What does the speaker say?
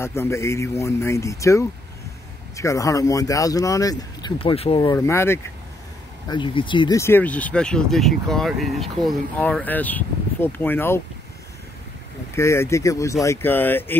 Number 8192. It's got 101,000 on it, 2.4 automatic. As you can see, this here is a special edition car. It is called an RS 4.0. Okay, I think it was like